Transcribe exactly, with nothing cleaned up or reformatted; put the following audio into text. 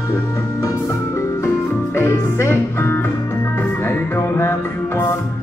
Good. Basic. Now you don't have to wonder.